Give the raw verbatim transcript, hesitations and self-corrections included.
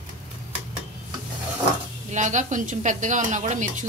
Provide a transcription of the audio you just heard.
ఇలాగా కొంచెం పెద్దగా ఉన్నా కూడా మీరు.